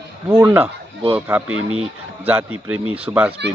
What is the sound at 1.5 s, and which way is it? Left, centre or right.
Speech, right.